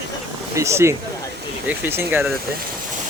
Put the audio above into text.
Fishing, एक fishing करायला जाते.